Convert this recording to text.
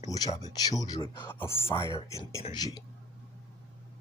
Which are the children of fire and energy.